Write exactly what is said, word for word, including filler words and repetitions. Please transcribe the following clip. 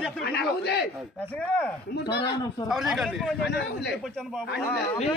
Cover చేయకండి.